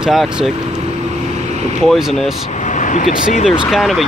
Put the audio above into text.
Toxic or poisonous. You can see there's kind of a